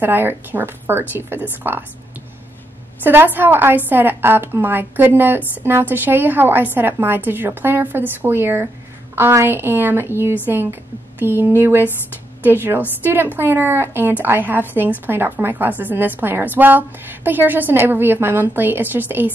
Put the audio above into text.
That I can refer to for this class. So that's how I set up my GoodNotes. Now to show you how I set up my digital planner for the school year, I am using the newest digital student planner, and I have things planned out for my classes in this planner as well. But here's just an overview of my monthly. It's just a